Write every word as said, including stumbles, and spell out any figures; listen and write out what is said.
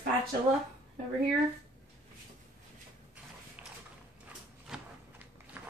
Spatula over here.